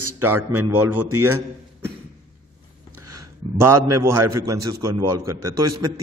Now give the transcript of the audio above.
Start में involve होती है, बाद में वो हायर फ्रीक्वेंसीज को इन्वॉल्व करता है। तो इसमें।